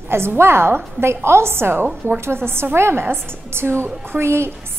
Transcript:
As well, they also worked with a ceramist to create